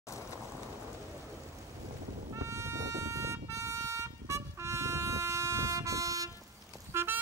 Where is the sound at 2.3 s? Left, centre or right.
Right.